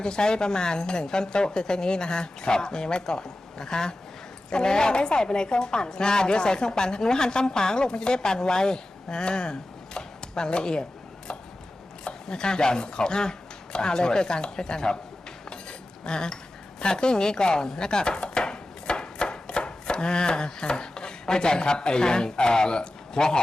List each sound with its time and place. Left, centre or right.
0.0 s a woman's voice: centre
12.0 s a woman's voice: centre
16.0 s a woman's voice: left
16.8 s chopping: left